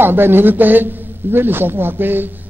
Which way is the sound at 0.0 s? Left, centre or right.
Right.